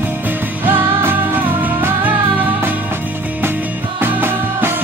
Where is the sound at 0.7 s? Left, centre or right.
Right.